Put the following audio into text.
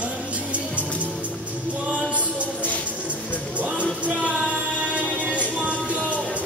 One soul, one prize, one goal.